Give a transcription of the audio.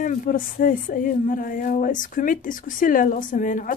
Process ayuu marayaa, waa isku mid, isku sile loo sameyn.